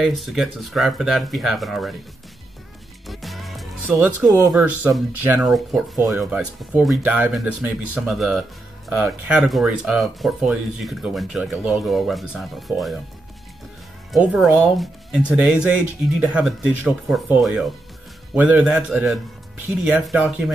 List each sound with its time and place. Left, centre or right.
0.0 s speech: centre
3.1 s music: centre
4.5 s speech: centre
14.1 s speech: centre